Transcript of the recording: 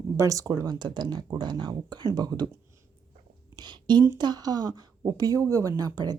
ಬಳಸ್ಕೊಳ್ಳುವಂಥದ್ದನ್ನು ಕೂಡ ನಾವು ಕಾಣಬಹುದು. ಇಂತಹ ಉಪಯೋಗವನ್ನು ಪಡೆದ.